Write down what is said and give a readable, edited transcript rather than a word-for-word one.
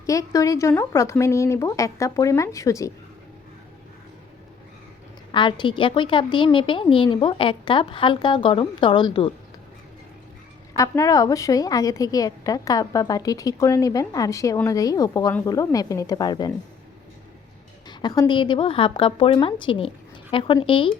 Cake তৈরির জন্য প্রথমে নিয়ে নিব 1 কাপ পরিমাণ সুজি, আর ঠিক একই কাপ দিয়ে মেপে নিয়ে নিব 1 কাপ হালকা গরম তরল দুধ। আপনারা অবশ্যই আগে থেকে একটা কাপ বা বাটি ঠিক করে নেবেন আর সে অনুযায়ী উপকরণগুলো মেপে নিতে পারবেন। এখন দিয়ে দিব হাফ কাপ পরিমাণ চিনি। এখন এই